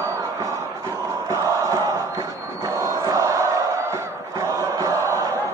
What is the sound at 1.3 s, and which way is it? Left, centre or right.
Crowd, right.